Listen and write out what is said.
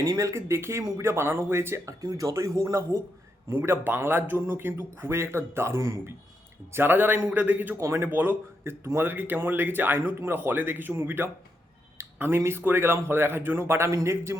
অ্যানিমেলকে দেখেই মুভিটা বানানো হয়েছে। আর কিন্তু যতই হোক না হোক, মুভিটা বাংলার জন্য কিন্তু খুবই একটা দারুণ মুভি। যারা যারা এই মুভিটা দেখেছো, কমেন্টে বলো যে তোমাদেরকে কেমন লেগেছে। I know তোমরা হলে দেখেছো মুভিটা, আমি মিস করে গেলাম হলে দেখার জন্য, বাট আমি নেক্সট যে